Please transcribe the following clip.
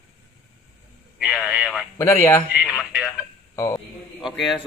Iya, Mas. Benar ya? Sini Mas dia. Oh. Oke ya.